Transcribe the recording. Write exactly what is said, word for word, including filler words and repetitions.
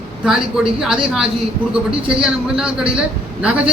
தாலி கொடிக்கு அதே காசு கொடுக்கப்பட்டு சரியான முறை நகை கடையில் நகை.